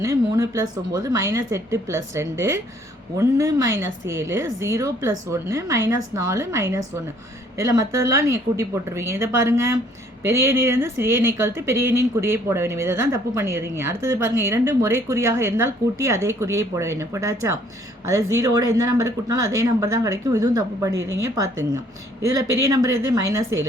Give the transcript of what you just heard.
3 + 9 -8 + 2 1 -7 0 + 1 -4 -1. இதில் மற்றதெல்லாம் நீங்கள் கூட்டி போட்டுருவீங்க. இதை பாருங்கள், பெரிய எண்ணிலிருந்து சிறிய எண்ணை கழித்து பெரிய எண்ணின் குறியை போட வேண்டும். இதை தான் தப்பு பண்ணிடுறீங்க. அடுத்தது பாருங்கள், இரண்டு முறை குறியாக இருந்தால் கூட்டி அதே குறியை போட வேண்டும். போட்டாச்சா? அதே ஜீரோவோட எந்த நம்பரை கூட்டினாலும் அதே நம்பர் தான் கிடைக்கும். இதுவும் தப்பு பண்ணிடுறீங்க, பார்த்துங்க. இதில் பெரிய நம்பர் எது? -7.